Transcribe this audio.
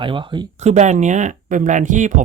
ว่าเฮ้ยคือแบรนด์เนี้ยเป็นแบรนด์ที่ผม